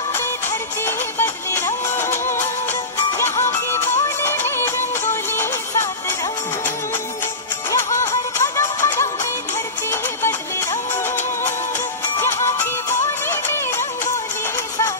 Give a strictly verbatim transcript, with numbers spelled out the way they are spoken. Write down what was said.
धरती बदले रंग, यहाँ की बोली में रंगोली सात रंग, यहाँ हर कदम कदम पे धरती बदले रंग, यहाँ की बोली में रंगोली सात।